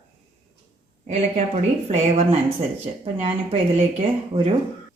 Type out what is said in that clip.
ഏലക്കാപ്പൊടി ഫ്ലേവറിനനുസരിച്ച്. ഇപ്പം ഞാനിപ്പോൾ ഇതിലേക്ക് ഒരു